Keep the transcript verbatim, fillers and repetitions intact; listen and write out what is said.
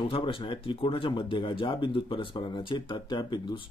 चौथा प्रश्न आहे, त्रिकोणाच्या मध्यगा ज्या बिंदूत परस्परांना छेदतात त्या बिंदूस.